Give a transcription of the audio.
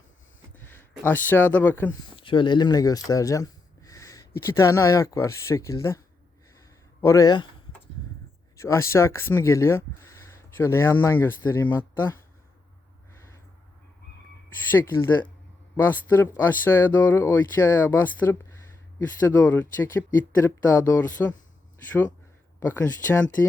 Aşağıda bakın, şöyle elimle göstereceğim. İki tane ayak var şu şekilde. Oraya şu aşağı kısmı geliyor. Şöyle yandan göstereyim hatta. Şu şekilde bastırıp aşağıya doğru o iki ayağı bastırıp üste doğru çekip ittirip, daha doğrusu şu bakın şu çentiği.